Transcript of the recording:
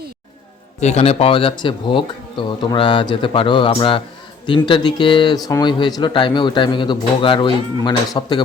এখানে পাওয়া যাচ্ছে ভোগ, তো তোমরা যেতে পারো। আমরা 3টার দিকে সময় হয়েছিল টাইমে, ওই টাইমে কিন্তু ভোগ আর ওই মানে সব থেকে।